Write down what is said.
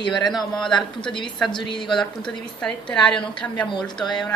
No, ma dal punto di vista giuridico, dal punto di vista letterario non cambia molto, è una